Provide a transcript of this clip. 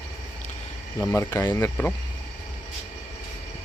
La marca Enerpro.